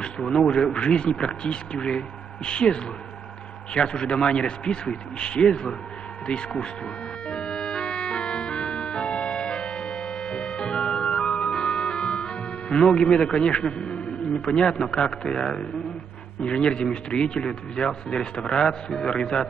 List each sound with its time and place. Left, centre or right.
0.0 s a man's voice: centre
7.2 s music: left
16.3 s a man's voice: left